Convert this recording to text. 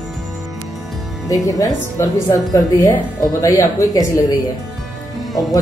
देखिए फ्रेंड्स, बर्फी सर्व कर दी है और बताइए आपको ये कैसी लग रही है। और बहुत।